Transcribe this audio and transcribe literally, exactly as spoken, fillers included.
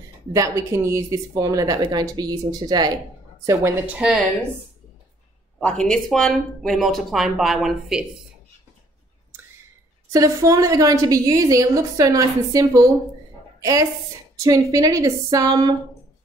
that we can use this formula that we're going to be using today. So when the terms, like in this one, we're multiplying by one fifth. So the formula that we're going to be using, it looks so nice and simple. S to infinity, the sum